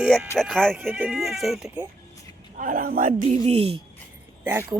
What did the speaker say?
একটা খেতে দিয়েছে এটাকে। আর আমার দিদি দেখো।